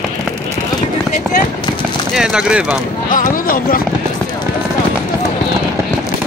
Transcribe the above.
Robimy zdjęcie? Nie, nagrywam. A, no dobra.